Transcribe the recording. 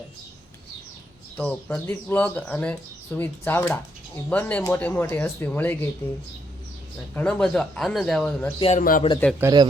તો પ્રદીપ બ્લોગ અને સુમિત ચાવડા એ બંને મોટી મોટી હસ્તી મળી ગઈ હતી. ઘણો બધો આનંદ આવ્યો હતો. અત્યારમાં આપણે તે ઘરે.